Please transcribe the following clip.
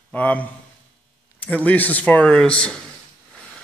At least as far as